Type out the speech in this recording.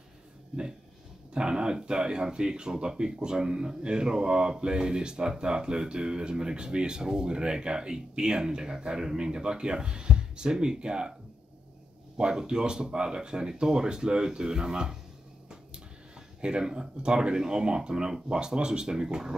Niin. Tää näyttää ihan fiksulta, pikkusen eroaa Bladeista. Täältä löytyy esimerkiksi 5 ruuvireikää, ei pienintäkään käry, minkä takia. Se, mikä vaikutti ostopäätökseen, niin Thorista löytyy nämä heidän Targetin oma tämmönen vastaava systeemi kuin.